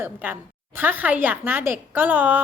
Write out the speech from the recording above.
ริมกัน ถ้าใครอยากหน้าเด็กก็ลอง